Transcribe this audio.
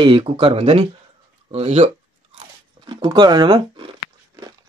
Cooker भन्छ नि, यो cooker.